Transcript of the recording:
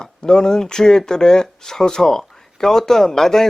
너는 주의 뜰에 서서, 그러니까 어떤 마당에.